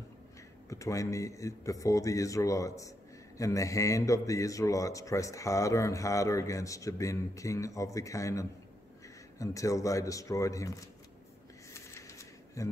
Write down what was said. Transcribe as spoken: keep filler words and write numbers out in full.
Between the before the Israelites. And the hand of the Israelites pressed harder and harder against Jabin, king of the Canaan, until they destroyed him. And